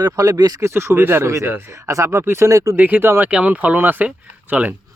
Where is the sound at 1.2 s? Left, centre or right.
Right.